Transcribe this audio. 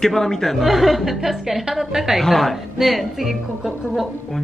け鼻みたいになってる。確かに鼻高いから。はい。ねえ、次ここ、ここ。ここ。